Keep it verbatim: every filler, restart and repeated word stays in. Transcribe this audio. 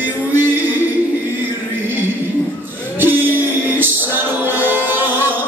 Weary, he shall.